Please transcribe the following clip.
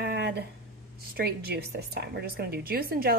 Add straight juice this time. We're just gonna do juice and jello.